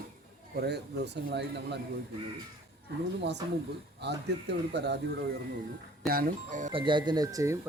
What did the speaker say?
കുറേ ദിവസങ്ങളായി നമ്മൾ അനുഭവിക്കുന്നത്. 2-3 മാസം മുമ്പ് ആദ്യത്തെ ഒരു പരാതി ഇവിടെ ഉയർന്നു വന്നു. ഞാനും പഞ്ചായത്തിന്റെ HIയും.